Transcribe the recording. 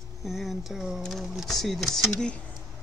And let's see the CD.